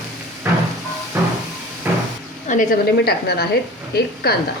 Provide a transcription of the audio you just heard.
आणि याच्यामध्ये मी टाकणार आहे एक कांदा.